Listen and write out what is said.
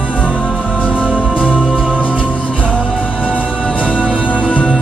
(no speech)